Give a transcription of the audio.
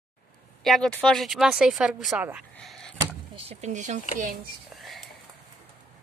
Jak otworzyć Massey Fergusona? Jeszcze 55.